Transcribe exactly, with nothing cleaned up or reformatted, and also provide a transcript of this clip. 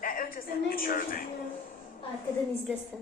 Önce sen. İçerideyim. Arkadan izlesin.